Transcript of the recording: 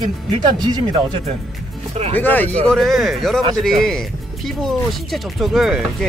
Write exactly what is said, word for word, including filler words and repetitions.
일단 뒤집니다. 어쨌든. 그러니까 이거를 여러분들이 피부 신체 접촉을 이제.